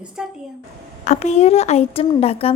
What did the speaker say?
Start ചെയ്യാം. അപ്പോൾ ഈ ഒരു ഐറ്റം ഉണ്ടാക്കാൻ